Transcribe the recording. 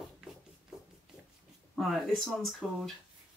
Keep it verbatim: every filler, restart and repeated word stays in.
All right, this one's called